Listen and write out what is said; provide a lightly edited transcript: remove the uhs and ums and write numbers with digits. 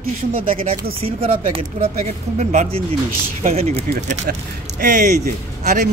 কি সুন্দর দেখেন, একদম সিল করা প্যাকেট, পুরো প্যাকেট খুলবেন ভার্জিন জিনিস। এই যে, আর এই।